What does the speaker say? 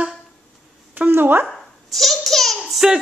From the what? Chickens. The